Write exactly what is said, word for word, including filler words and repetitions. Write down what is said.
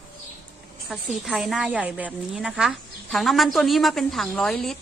คัสซีไทยหน้าใหญ่แบบนี้นะคะ ถังน้ำมันตัวนี้มาเป็นถังร้อยลิตร